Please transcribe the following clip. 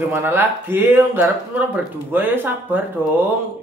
Gimana lagi, nggarap orang berdua ya sabar dong.